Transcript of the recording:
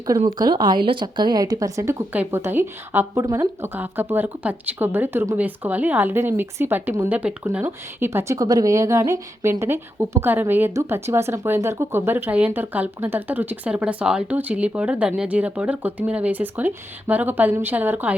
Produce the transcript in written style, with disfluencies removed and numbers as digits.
చిక్కుడు ముక్కలు ఆయిల్లో చక్కగా 80% కుక్ అయిపోతాయి. అప్పుడు మనం ఒక హాఫ్ కప్ వరకు పచ్చి కొబ్బరి తురుము వేసుకోవాలి. ఆల్రెడీ నేను మిక్సీ పట్టి ముందే పెట్టుకున్నాను. ఈ పచ్చి కొబ్బరి వేయగానే వెంటనే ఉప్పు కారం వేయొద్దు. పచ్చి వాసన పోయేంత వరకు కొబ్బరి ఫ్రై అయ్యేంత వరకు కలుపుకున్న తర్వాత రుచికి సరిపడా salt, chilli powder, ధనియా జీరా పౌడర్, కొత్తిమీర వేసేసుకొని మరొక 10 నిమిషాల వరకు.